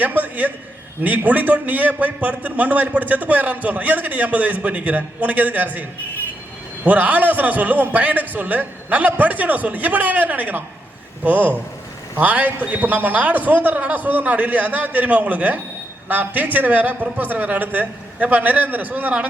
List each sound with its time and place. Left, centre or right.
0.0 s a man's voice: right
6.8 s a man's voice: right